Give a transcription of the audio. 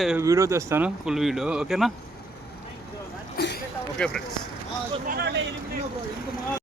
Video తెస్తాను, full video, ఓకేనా? Okay friends.